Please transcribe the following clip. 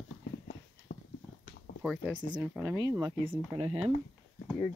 Porthos is in front of me and Lucky's in front of him. We are